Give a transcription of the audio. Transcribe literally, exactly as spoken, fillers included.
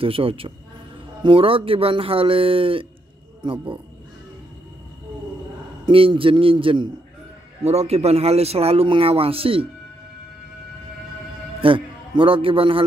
Dosa aja. Muraqiban hale napa? Nginjen-nginjen. Muraqiban hale selalu mengawasi. Eh, muraqiban hale.